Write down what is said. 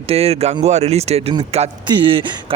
Kanguva release டேட்டுன்னு கத்தி.